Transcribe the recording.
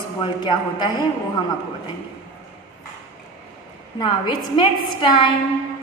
Ball क्या होता है वो हम आपको बताएंगे। Now it's maths time.